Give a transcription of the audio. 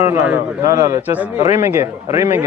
No, just rimenge.